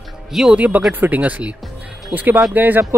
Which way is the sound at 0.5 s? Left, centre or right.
Right.